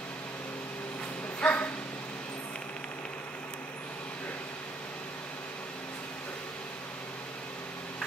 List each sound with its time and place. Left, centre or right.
1.4 s dog: left